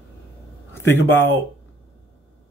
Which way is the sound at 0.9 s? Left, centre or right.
Centre.